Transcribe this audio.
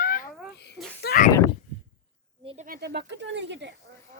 നിന്റെ മേത്തെ ബക്കറ്റ് വന്നിരിക്കട്ടെ.